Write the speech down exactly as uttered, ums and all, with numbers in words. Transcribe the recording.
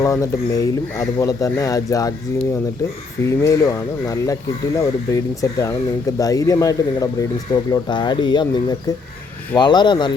വന്നിട്ട് മെയിലും അതുപോലെ തന്നെ ആ ജാക്ക് ജീനി വന്നിട്ട് ഫീമെയിലുമാണ്. നല്ല കിട്ടില്ല ഒരു ബ്രീഡിംഗ് സെറ്റാണ്. നിങ്ങൾക്ക് ധൈര്യമായിട്ട് നിങ്ങളുടെ ബ്രീഡിംഗ് സ്റ്റോക്കിലോട്ട് ആഡ് ചെയ്യാം. നിങ്ങൾക്ക് വളരെ നല്ല.